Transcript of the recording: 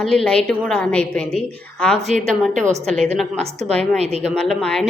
మళ్ళీ లైట్ కూడా ఆన్ అయిపోయింది. ఆఫ్ చేద్దామంటే వస్తలేదు. నాకు మస్తు భయం అయింది. ఇక మళ్ళీ మా ఆయన.